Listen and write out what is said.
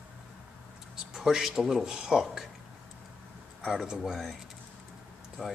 Just push the little hook out of the way. So I